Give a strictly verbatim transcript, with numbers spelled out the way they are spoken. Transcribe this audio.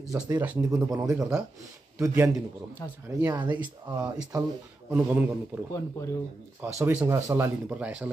जस्तै राष्ट्रिय निकुञ्ज बनाउँदै गर्दा त्यो ध्यान दिनु पऱ्यो होइन। यहाँ आएर स्थल अनुगमन गर्नु पऱ्यो, गर्नु पर्यो, सबैसँग सल्लाह लिनु पऱ्यो, राय सल्लाह।